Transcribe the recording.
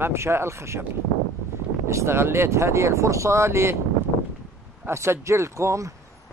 ممشى الخشب. استغليت هذه الفرصة لأسجلكم.